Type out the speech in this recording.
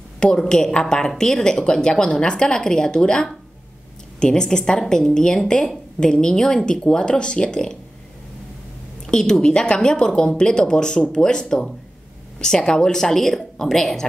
Porque a partir de ya cuando nazca la criatura, tienes que estar pendiente del niño 24/7. Y tu vida cambia por completo, por supuesto. Se acabó el salir, hombre, se